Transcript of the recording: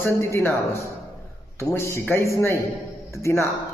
पसंती तिना आवस. तुम शिकाईच नाही तर तिना.